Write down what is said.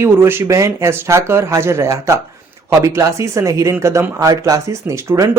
ઉર્વશીબહેન S Thakar હાજર રહ્યા હતા. હોબી ક્લાસીસ અને હિરેન કદમ આર્ટ ક્લાસીસની સ્ટુડન્ટો.